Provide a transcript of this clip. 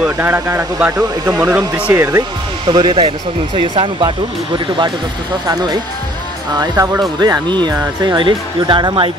डाँडा काँडाको बाटो एकदम मनोरम दृश्य हेर्दै तपाईँहरू यता हेर्न सक्नुहुन्छ। यो सानो बाटो, यो गोरेटो बाटो जस्तो छ सानो है। यताबाट हुँदै हामी चाहिँ अहिले यो डाँडामा।